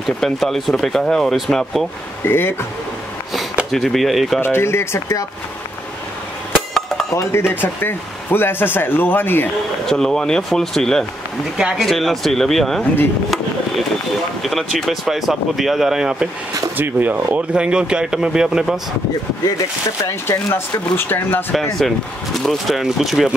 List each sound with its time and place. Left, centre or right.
0.0 s speech: centre
2.2 s speech: left
3.7 s speech: centre
4.4 s speech: left
7.1 s speech: left
7.6 s speech: left
9.8 s speech: centre
11.5 s speech: centre
14.4 s speech: centre
16.7 s speech: right; by 18.8 s centre
20.2 s speech: left
21.5 s speech: centre